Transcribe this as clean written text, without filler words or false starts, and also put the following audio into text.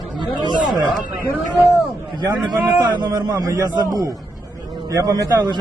Все. Я не пам'ятаю номер мами, я забув. Я пам'ятаю лише.